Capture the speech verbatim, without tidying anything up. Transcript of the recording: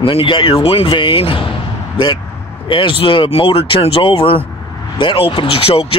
And then you got your wind vane that as the motor turns over, that opens the choke.